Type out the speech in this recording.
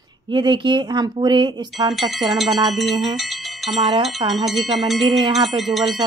ये देखिए हम पूरे स्थान तक चरण बना दिए हैं। हमारा कान्हा जी का मंदिर है यहाँ पे जुगलसर।